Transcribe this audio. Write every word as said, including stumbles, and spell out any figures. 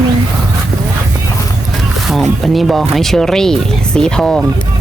หอมอันนี้บอหอยเชอรี่ สีทอง